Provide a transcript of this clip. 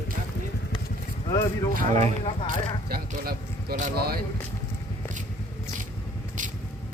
เออพี่โทรหา อะไร ไม่รับสายอะ จ้างตัวละ 100